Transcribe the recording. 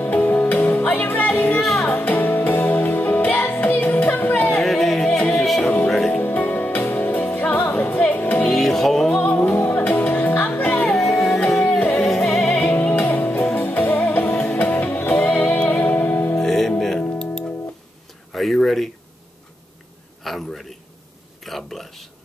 Are you ready now? Yes, Jesus, I'm ready. Ready, Jesus, I'm ready. Please come and take me home. I'm ready. Yeah. Amen. Are you ready? I'm ready. God bless.